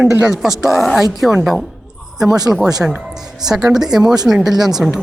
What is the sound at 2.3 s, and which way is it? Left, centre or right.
Speech, right.